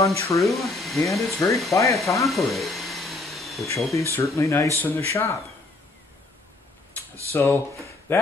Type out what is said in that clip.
True, and it's very quiet to operate, which will be certainly nice in the shop. So that